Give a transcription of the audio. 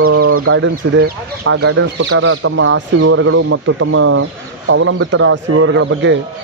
Guidance ಇದೆ. ಆ guidance ಪ್ರಕಾರ ತಮ್ಮ ಆಸ್ತಿ ವಿವರಗಳು ಮತ್ತು ತಮ್ಮ ಅವಲಂಬಿತರ ಆಸ್ತಿ ವಿವರಗಳ ಬಗ್ಗೆ.